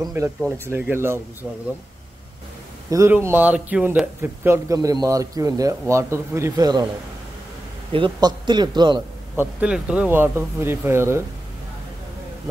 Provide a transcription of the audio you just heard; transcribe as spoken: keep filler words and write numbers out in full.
ഇലക്ട്രോണിക്സിലേക്ക് എല്ലാവർക്കും സ്വാഗതം. ഇതൊരു മാർക്യൂവിന്റെ, ഫ്ലിപ്കാർട്ട് കമ്പനി മാർക്യൂവിന്റെ വാട്ടർ പ്യൂരിഫയർ ആണ്. ഇത് പത്ത് ലിറ്ററാണ്. പത്ത് litre water purifier.